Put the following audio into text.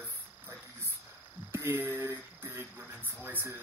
like these big, big women's voices.